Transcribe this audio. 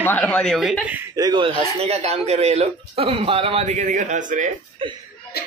मारा मारी हो गई। देखो, हंसने का काम कर रहे हैं लोग, मारा मारी के देखो हंस रहे हैं।